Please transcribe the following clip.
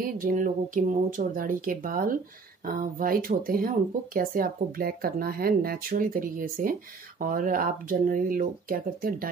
जिन लोगों की मूंछ और दाढ़ी के बाल वाइट होते हैं उनको कैसे आपको ब्लैक करना है नेचुरली तरीके से। और आप जनरली लोग क्या करते हैं,